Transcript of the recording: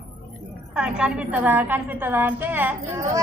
కనిపిస్తుందా కనిపిస్తుందా అంటే.